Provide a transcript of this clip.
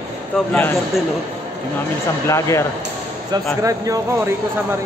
Ito, vlogger din, oh. Yung aming isang vlogger. Subscribe nyo ako, Rico Samarino.